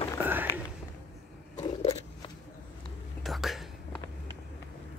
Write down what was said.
Так.